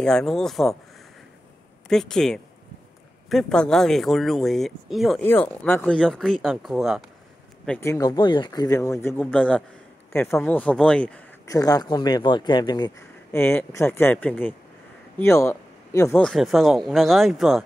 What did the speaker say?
Non lo so, perché per parlare con lui io manco gli ho scritto ancora, perché non voglio scrivere un youtuber che è famoso, poi ce l'ha con me, poi Kevin e cioè Kevin. Io forse farò una live.